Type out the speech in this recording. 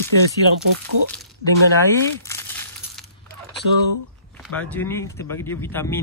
Kita siram pokok dengan air. So baja ni kita bagi dia vitamin.